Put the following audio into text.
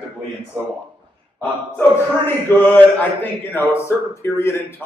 And so on. So pretty good, I think, you know, a certain period in time.